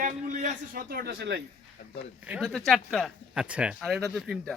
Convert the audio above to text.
আঙ্গুলি আছে 17টা সেলাই, এটাতে 4টা। আচ্ছা। আর এটাতে 3টা।